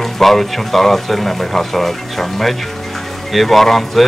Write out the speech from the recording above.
Բարություն տարածելն է մեր հասարակության մեջ եւ առանց ձեզ։